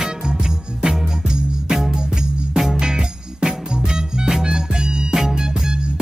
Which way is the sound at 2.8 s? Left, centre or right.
Right.